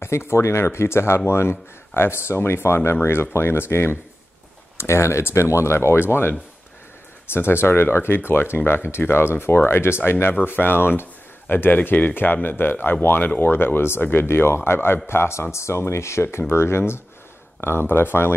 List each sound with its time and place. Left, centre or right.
0.0 s speech: left
4.7 s speech: left
7.3 s speech: left
15.5 s speech: left